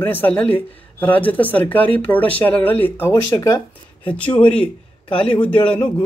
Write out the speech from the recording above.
ಸಾಲಿನಲ್ಲಿ ರಾಜ್ಯದ ಸರ್ಕಾರಿ ಪ್ರೌಢಶಾಲೆಗಳಲ್ಲಿ ಅವಶ್ಯಕ ಹೆಚ್ಚುವರಿ ಖಾಲಿ ಹುದ್ದೆಗಳನ್ನು.